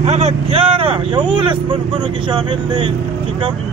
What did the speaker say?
هغه 11 ملکونو کې شامل دی چې کوم.